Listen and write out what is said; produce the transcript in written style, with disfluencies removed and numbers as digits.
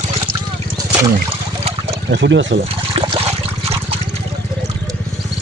হুম, ফুটি মাছ হলো।